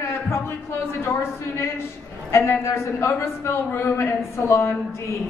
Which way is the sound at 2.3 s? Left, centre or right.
Left.